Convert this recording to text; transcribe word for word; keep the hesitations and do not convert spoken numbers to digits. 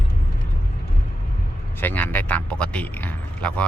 ใช้งานได้ตามปกติอ่าเราก็